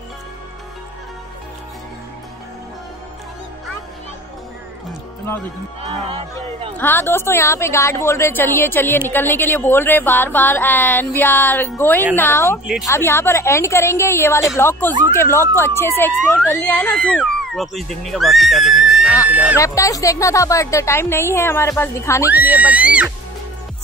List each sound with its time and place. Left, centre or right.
5.8 s speech: right
6.8 s a woman's voice: centre
19.6 s a woman's voice: centre
22.3 s speech: centre